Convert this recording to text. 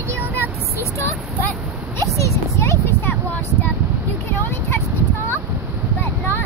Video about the sea star, but this is a jellyfish that washed up. You can only touch the top, but not